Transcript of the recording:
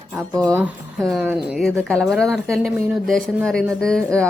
അപ്പോൾ ഇത് കലവറ നിറക്കലിന്റെ മെയിൻ ഉദ്ദേശം എന്ന് പറയുന്നത്.